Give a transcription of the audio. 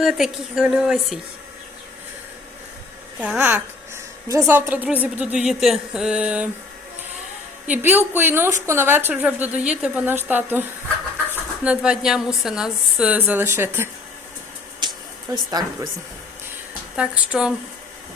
Такий голосій. Так. Вже завтра, друзі, буду доїти і білку, і ножку на вечір вже буду доїти, бо наш тато на 2 дня мусить нас залишити. Ось так, друзі. Так що.